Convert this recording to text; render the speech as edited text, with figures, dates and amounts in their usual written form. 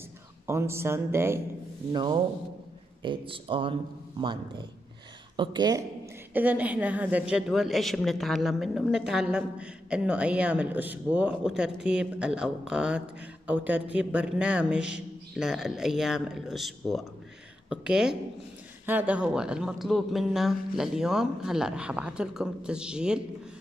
On Sunday? No, it's on Monday. Okay، إذا إحنا هذا الجدول إيش بنتعلم منه؟ بنتعلم إنه أيام الأسبوع وترتيب الأوقات أو ترتيب برنامج للأيام الأسبوع. Okay، هذا هو المطلوب منا لليوم. هلأ رح أبعث لكم التسجيل.